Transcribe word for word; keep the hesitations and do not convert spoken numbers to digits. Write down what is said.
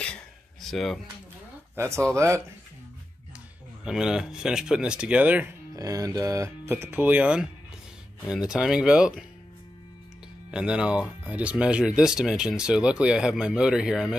So that's all that. I'm gonna finish putting this together and uh, put the pulley on and the timing belt, and then I'll, I just measured this dimension. So luckily I have my motor here. I